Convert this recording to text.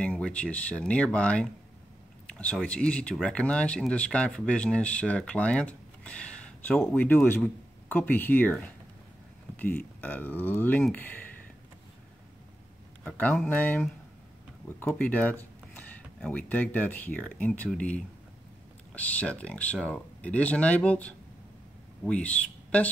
Which is nearby, so it's easy to recognize in the Skype for Business client. So what we do is we copy here the Lync account name, we copy that and we take that here into the settings. So it is enabled. We specify.